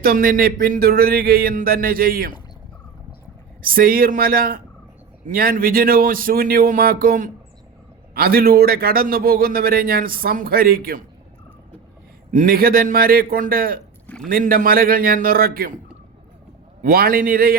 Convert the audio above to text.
നിന്നെ പിന്തുടരുകയും തന്നെ ചെയ്യും. സെയീർ മല ഞാൻ വിജനവും ശൂന്യവുമാക്കും. അതിലൂടെ കടന്നു പോകുന്നവരെ ഞാൻ സംഹരിക്കും. നിഹതന്മാരെ കൊണ്ട് നിന്റെ മലകൾ ഞാൻ നിറയ്ക്കും. വാളിനിരയാ.